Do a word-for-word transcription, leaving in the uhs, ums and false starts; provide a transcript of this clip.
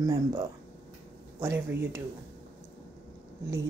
Remember, whatever you do, lead.